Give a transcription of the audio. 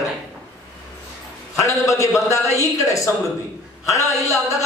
ಹಣದ ಬಗ್ಗೆ ಬಂದಾಗ ಈ ಕಡೆ ಸಮೃದ್ಧಿ, ಹಣ ಇಲ್ಲ ಅಂದಾಗ.